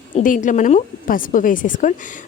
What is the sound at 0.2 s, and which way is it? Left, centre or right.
A woman's voice, left.